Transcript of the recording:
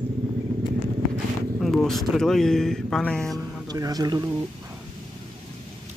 Bos, strike lagi, panen, cek hasil dulu.